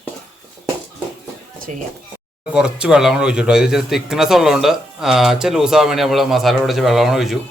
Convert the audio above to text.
ചെയ്യാം. കുറച്ച് വെള്ളം കൂടെ ഒഴിച്ചു കേട്ടോ. ഇത് ഇച്ചിരി തിക്നെസ് ഉള്ളതുകൊണ്ട് ഇച്ചിരി ലൂസാകാൻ വേണ്ടി നമ്മൾ മസാല കൂടെ വെച്ച് വെള്ളം കൂടെ ഒഴിച്ചു.